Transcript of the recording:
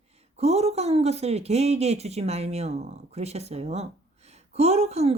거룩한 것을 개에게 주지 말며 그러셨어요. 거룩한